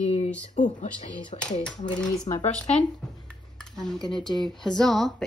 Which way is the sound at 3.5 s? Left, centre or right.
Centre.